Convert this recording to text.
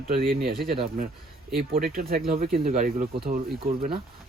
দিয়ে নিয়ে আসি, যেটা আপনার এই প্রোটেক্টর থাকলে হবে, কিন্তু গাড়িগুলো কোথাও ই করবে না।